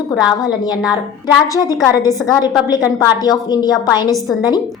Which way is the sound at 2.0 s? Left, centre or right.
Centre.